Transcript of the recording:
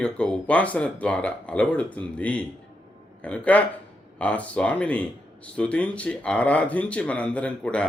యొక్క ఉపాసన ద్వారా అలవడుతుంది. కనుక ఆ స్వామిని స్తుతించి ఆరాధించి మనందరం కూడా.